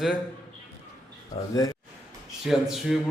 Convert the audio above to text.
আর শ্রেয়াংশ শুয়ে।